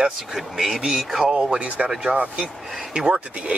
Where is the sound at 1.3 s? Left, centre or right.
Right.